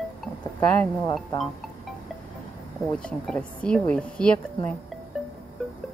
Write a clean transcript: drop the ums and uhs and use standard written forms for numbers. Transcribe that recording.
Вот такая милота. Очень красивый, эффектный.